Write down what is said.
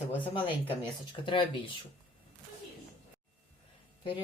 Це маленька мисочка, треба більшу.